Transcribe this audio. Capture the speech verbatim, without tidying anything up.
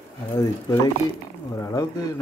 அதாவது இப்போதைக்கு ஓரளவுக்கு.